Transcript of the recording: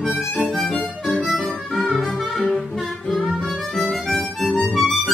(no speech)